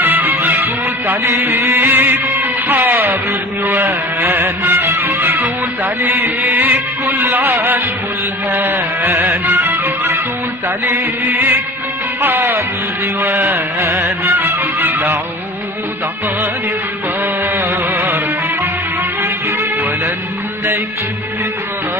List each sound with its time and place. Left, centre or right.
0.0 s music: right
1.3 s a sound: right
2.8 s music: right
3.6 s a sound: right
4.6 s music: right
5.2 s music: right
10.9 s music: right
13.7 s music: right
17.6 s music: right